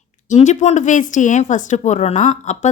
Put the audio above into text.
இஞ்சி பூண்டு பேஸ்ட்டு ஏன் ஃபஸ்ட்டு போடுறோன்னா, அப்போ